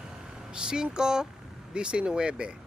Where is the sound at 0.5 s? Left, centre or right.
Centre.